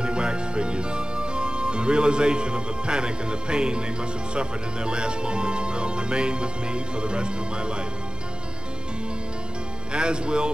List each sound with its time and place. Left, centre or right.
0.0 s speech: right
9.9 s speech: right